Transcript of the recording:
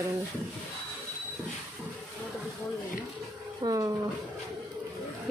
हाँ।